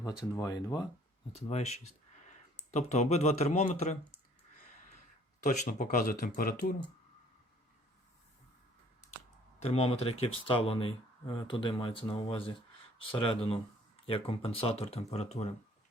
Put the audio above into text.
22,2, 22,6. Тобто обидва термометри точно показують температуру. Термометр, який вставлений туди, мається на увазі всередину, як компенсатор температури.